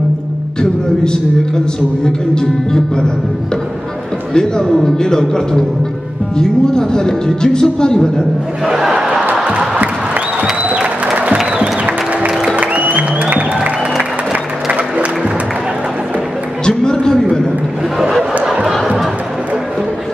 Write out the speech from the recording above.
ክብረ ቢስ የቀን ሰው የቀን ጅብ ይባላል። ሌላው ሌላው ቀርቶ ይሞታታል እንጂ ጅብ ስኳር ይበላል። ጅብ መርከብ ይበላል።